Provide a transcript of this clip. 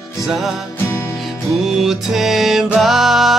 Za gutemba.